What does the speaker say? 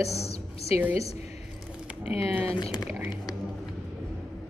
This series. And here we are.